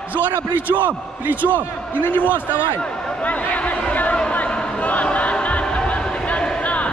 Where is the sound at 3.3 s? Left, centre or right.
Left.